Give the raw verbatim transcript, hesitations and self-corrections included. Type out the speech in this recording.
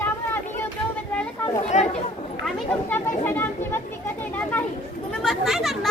त्यामुळे आम्ही योग्य उमेदवाराला आमचे मत देऊ. आम्ही तुमच्या पैशाने आमचे मत विकत येणार नाही. तुम्ही मत नाही करणार.